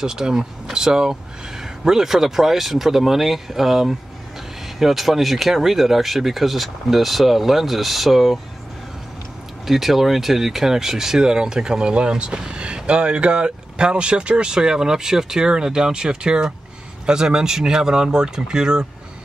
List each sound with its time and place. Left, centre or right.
0.0 s speech: centre
9.7 s speech: centre